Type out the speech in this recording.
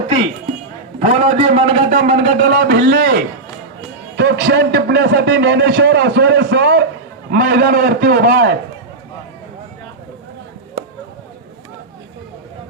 पोलादी मनगटा, मनगटाला भिल्ली. तो क्षण टिपण्यासाठी ज्ञानेश्वर अस्वरे सर मैदानावरती उभा आहे.